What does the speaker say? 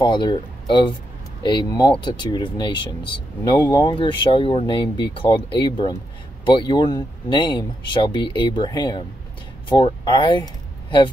Father of a multitude of nations. No longer shall your name be called Abram, but your name shall be Abraham. For I have